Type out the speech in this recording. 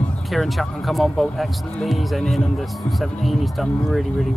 Kieran Chapman come on, bowled excellently. He's only in under 17. He's done really, really